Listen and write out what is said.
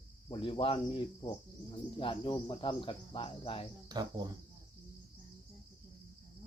บริวารมีพวกญาติโยมมาทำกันหลายหลาย ครับผม